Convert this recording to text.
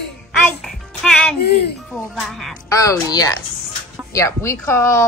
Like candy for the house. Oh, yes. Yep, we call